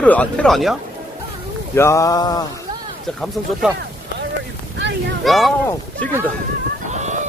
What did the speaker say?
아, 테러 아니야? 야, 진짜 감성 좋다. 야, 즐긴다.